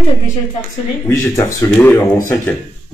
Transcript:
T'as déjà été harcelé? Oui, j'étais harcelé en cinquième.